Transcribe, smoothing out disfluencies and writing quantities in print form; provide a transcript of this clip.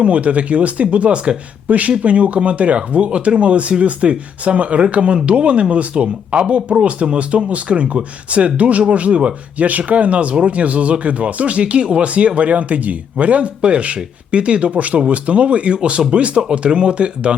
Отримуєте такі листи, будь ласка, пишіть мені у коментарях, ви отримали ці листи саме рекомендованим листом або простим листом у скриньку. Це дуже важливо. Я чекаю на зворотній зв'язок від вас. Тож, які у вас є варіанти дій? Варіант перший – піти до поштової установи і особисто отримувати даний.